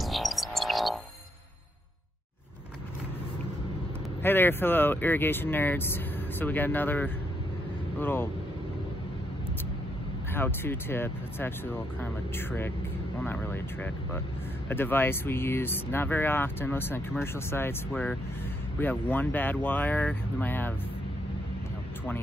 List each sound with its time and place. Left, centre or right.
0.0 s music: centre
4.2 s speech: centre
10.3 s speech: centre